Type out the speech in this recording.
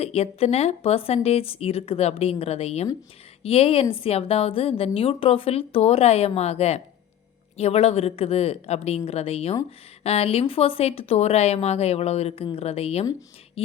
எத்தனை பர்சன்டேஜ் இருக்குது அப்படிங்கிறதையும், ஏஎன்சி அதாவது இந்த நியூட்ரோஃபில் தோராயமாக எவ்வளவு இருக்குது அப்படிங்கிறதையும், லிம்போசைட் தோராயமாக எவ்வளவு இருக்குங்கிறதையும்,